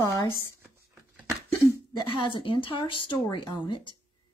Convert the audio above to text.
Device that has an entire story on it.